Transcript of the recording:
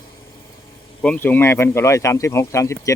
ความสูงแม่เพิ่นก็136 37